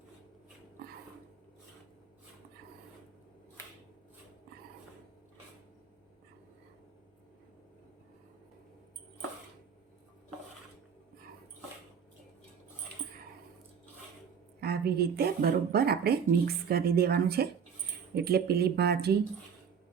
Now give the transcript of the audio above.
આવી રીતે બરોબર આપણે મિક્સ કરી દેવાનું છે, એટલે પેલી ભાજી.